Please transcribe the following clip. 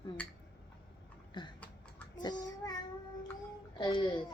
อ่ะ เออ